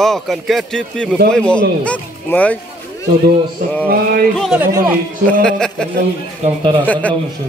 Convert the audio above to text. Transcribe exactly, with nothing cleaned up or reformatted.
Kan K T P mi pawimawh tak mai. Chodo saklai kan awm anih chuan kan lo counter ah kan lo inhrilh.